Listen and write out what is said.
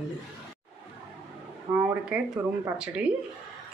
మామిడికాయ తురుము పచ్చడి.